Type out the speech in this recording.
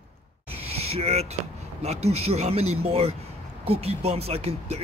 Shit, not too sure how many more cookie bumps I can take.